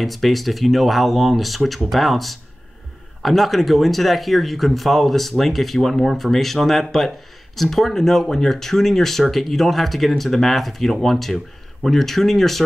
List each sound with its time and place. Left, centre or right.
0.0 s speech: centre